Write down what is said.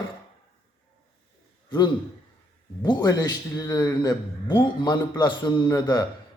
Bu eleştirilerine, bu manipülasyonuna da.